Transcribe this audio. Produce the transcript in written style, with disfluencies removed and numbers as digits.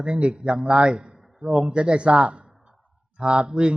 เทคนิคอย่างไร พระองค์จะได้ทราบ ถาดวิ่ง